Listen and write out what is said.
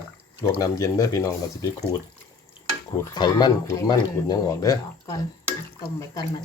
ลวกน้ำเย็นเด้อพี่น้องเราสิไปขูด ขูดไขมันขูดมันขูดหยังออกเด้อ ออกก่อนอ่ะต้มไว้ก่อนมัน